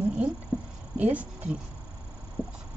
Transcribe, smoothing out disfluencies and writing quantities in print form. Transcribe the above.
In S3.